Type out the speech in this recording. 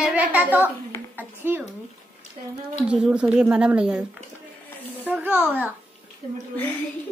बेटा तो अच्छी होगी। जरूर थोड़ी है, मैंने बनाई है। तो क्या हो गया?